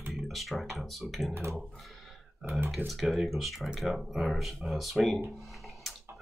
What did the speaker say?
Be a strikeout. So Ken Hill gets Gallego strikeout or swinging.